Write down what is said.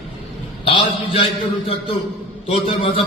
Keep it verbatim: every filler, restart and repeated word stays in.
आज मी जाहीर करून टाकतो, तो तर माझा.